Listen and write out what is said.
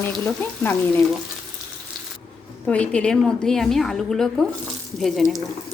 এগুলোকে নামিয়ে নেব। তো এই তেলের মধ্যেই আমি আলুগুলোকেও ভেজে নেব।